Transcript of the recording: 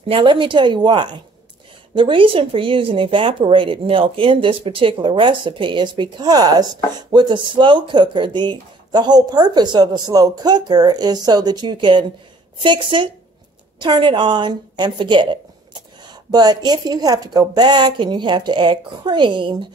Now let me tell you why. The reason for using evaporated milk in this particular recipe is because with a slow cooker, the whole purpose of a slow cooker is so that you can fix it, turn it on, and forget it. But if you have to go back and you have to add cream,